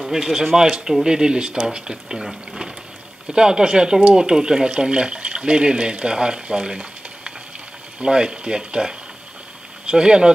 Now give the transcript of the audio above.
Miltä se maistuu Lidlistä ostettuna. Ja tää on tosiaan tullut uutuutena tonne Lidliin tää Hartwallin laitti, että se on hienoa.